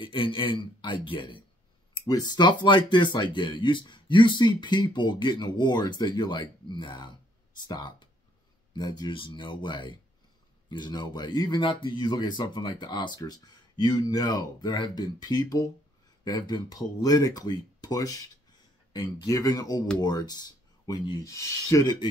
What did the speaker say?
And I get it. With stuff like this, I get it. You see people getting awards that you're like, nah, stop. No, there's no way. There's no way. Even after you look at something like the Oscars, you know there have been people that have been politically pushed and given awards when you should have.